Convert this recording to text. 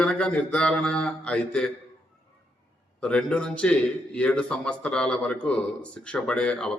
కనుక నిర్ధారణ అయితే 2 నుంచి 7 సంవత్సరాల వరకు శిక్ష పడే.